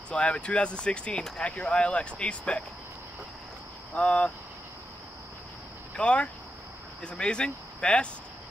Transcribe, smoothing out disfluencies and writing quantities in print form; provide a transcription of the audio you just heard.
So I have a 2016 Acura ILX A-Spec. The car is amazing, fast.